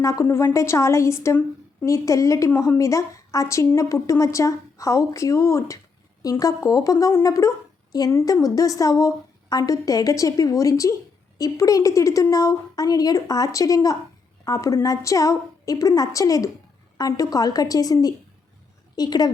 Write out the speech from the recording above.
నాకు నువ్వంటే చాలా ఇష్టం. నీ తెల్లటి మొహం మీద ఆ చిన్న పుట్టుమచ్చ how cute. ఇంకా కోపంగా ఉన్నప్పుడు ఎంత ముద్దొస్తావో అంటూ తెగ చెప్పి ఊరించి, ఇప్పుడేంటి తిడుతున్నావు అని అడిగాడు ఆశ్చర్యంగా. అప్పుడు నచ్చావు, ఇప్పుడు నచ్చలేదు అంటూ కాల్ కట్ చేసింది. ఇక్కడ.